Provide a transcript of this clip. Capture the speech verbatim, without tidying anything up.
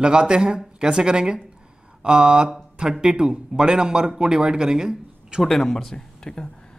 लगाते हैं, कैसे करेंगे, थर्टी टू बड़े नंबर को डिवाइड करेंगे छोटे नंबर से, ठीक है।